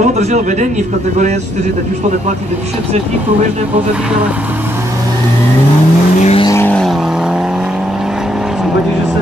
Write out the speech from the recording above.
Držel vedení v kategorii S4, teď už to neplatí, teď už je třetí v průběžném pořadí, ale v případě, že se